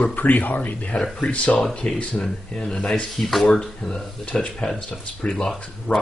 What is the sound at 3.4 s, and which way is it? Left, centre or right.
Speech, centre.